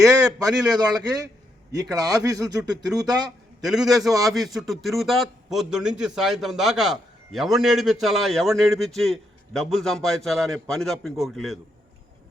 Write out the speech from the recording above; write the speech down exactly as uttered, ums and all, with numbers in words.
ఏ పని లేదు వాళ్ళకి. ఇక్కడ ఆఫీసుల చుట్టూ తిరుగుతా, తెలుగుదేశం ఆఫీస్ చుట్టూ తిరుగుతా పొద్దున్న నుంచి సాయంత్రం దాకా ఎవరిని ఏడిపించాలా, ఎవరిని ఏడిపించి డబ్బులు సంపాదించాలా అనే పని తప్ప ఇంకొకటి లేదు.